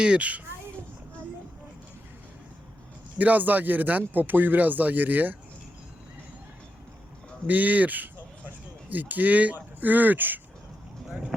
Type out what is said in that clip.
1. Biraz daha geriden. Popoyu biraz daha geriye. 1, 2, 3.